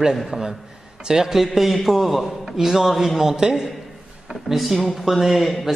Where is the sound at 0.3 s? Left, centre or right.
Centre.